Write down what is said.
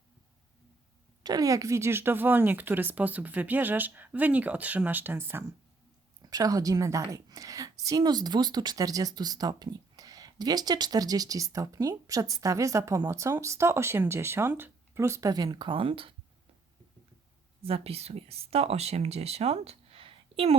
Czyli jak widzisz, dowolnie który sposób wybierzesz, wynik otrzymasz ten sam. Przechodzimy dalej. Sinus 240 stopni. 240 stopni przedstawię za pomocą 180 plus pewien kąt. Zapisuję 180 i